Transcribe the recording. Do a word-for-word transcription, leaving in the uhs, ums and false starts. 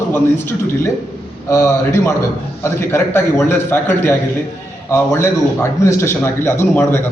ಒಂದು ಇನ್ಸ್ಟಿಟ್ಯೂಟ್ ಇಲ್ಲಿ ರೆಡಿ ಮಾಡಬೇಕು. ಅದಕ್ಕೆ ಕರೆಕ್ಟಾಗಿ ಒಳ್ಳೇದು ಫ್ಯಾಕಲ್ಟಿ ಆಗಿರಲಿ, ಒಳ್ಳೇದು ಅಡ್ಮಿನಿಸ್ಟ್ರೇಷನ್ ಆಗಿರಲಿ, ಅದನ್ನು ಮಾಡಬೇಕು.